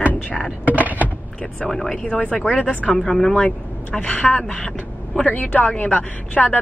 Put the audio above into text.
And Chad gets so annoyed. He's always like, where did this come from? And I'm like, I've had that. What are you talking about? Chad,